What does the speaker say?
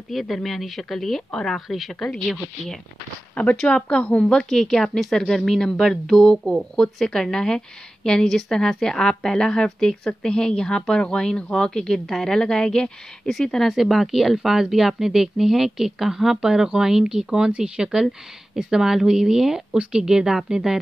है, दरमियानी शक्ल ये और आखिरी शक्ल ये होती है। अब बच्चों आपका होमवर्क ये कि आपने सरगर्मी नंबर 2 को ख़ुद से करना है, यानी जिस तरह से आप पहला हर्फ देख सकते हैं यहाँ पर गैन गौ के गिर्द दायरा लगाया गया है, इसी तरह से बाकी अल्फाज भी आपने देखने हैं कि कहाँ पर गैन की कौन सी शक्ल इस्तेमाल हुई हुई है, उसके गिर्द आपने दायरा।